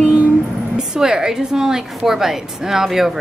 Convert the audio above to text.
I swear, I just want like 4 bites and I'll be over.